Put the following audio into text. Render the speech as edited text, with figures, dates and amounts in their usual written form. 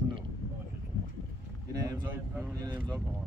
یه امضا کن، یه امضا کن.